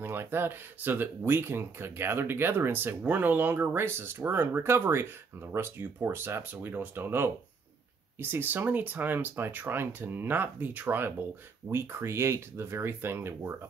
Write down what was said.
Like that, so that we can gather together and say, we're no longer racist, we're in recovery, and the rest of you poor saps, so we just don't know. You see, so many times by trying to not be tribal, we create the very thing that we're